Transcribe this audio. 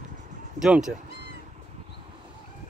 Идемте.